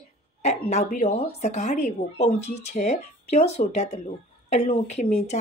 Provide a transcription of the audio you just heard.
နောက်ပြီးတော့ စကားတွေကို ပုံကြီးချဲ့ပြောဆိုတတ်သလို အလွန်ခင်မင်ကြ။